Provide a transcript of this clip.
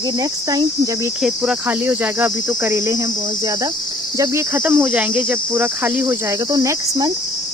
ये next time जब ये खेत पूरा खाली हो जाएगा, अभी तो करेले हैं बहुत ज़्यादा, जब ये ख़त्म हो जाएंगे, जब पूरा खाली हो जाएगा, तो नेक्स्ट मंथ।